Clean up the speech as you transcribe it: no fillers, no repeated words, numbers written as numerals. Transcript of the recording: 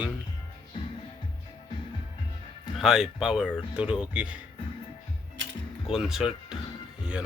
High Power Todo Okay Concert. Yan.